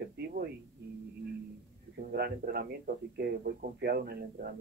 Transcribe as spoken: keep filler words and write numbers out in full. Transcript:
Objetivo y, y, y hice un gran entrenamiento, así que voy confiado en el entrenamiento.